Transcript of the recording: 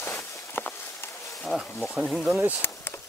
Ah, noch ein Hindernis.